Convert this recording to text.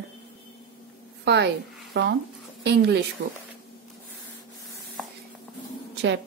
5 from English book. Chapter.